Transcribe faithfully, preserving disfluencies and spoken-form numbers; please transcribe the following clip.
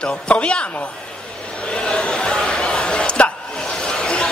Proviamo. Dai.